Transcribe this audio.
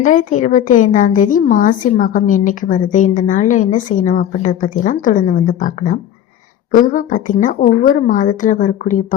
2025ஆம் தேதி மாசி மகம் என்னைக்கு வருது, இந்த நாளில் என்ன செய்யணும் அப்படின்றத பற்றியெல்லாம் தொடர்ந்து வந்து பார்க்கலாம். பொதுவாக பார்த்திங்கன்னா ஒவ்வொரு மாதத்தில் வரக்கூடிய